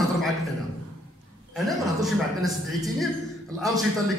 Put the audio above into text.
نهضر معاك، أنا ما نهضرش معاك، أنا استدعيتيني الأنشطة اللي.